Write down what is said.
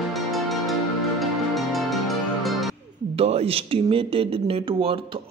The estimated net worth